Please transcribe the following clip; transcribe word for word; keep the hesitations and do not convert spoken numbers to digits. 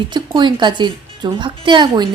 비트코인까지 좀 확대하고 있는.